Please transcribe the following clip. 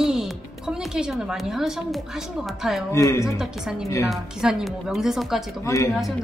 커뮤니케이션을 많이 하신 것 같아요. 예. 설탁 기사님이랑 기사님 뭐 명세서까지도 확인을 하셨는데.